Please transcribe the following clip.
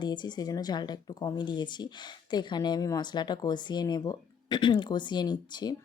দিয়েছি, সেই জন্য ঝালটা একটু কমই দিয়েছি। তো এখানে আমি মশলাটা কষিয়ে নেব, কষিয়ে নিচ্ছি।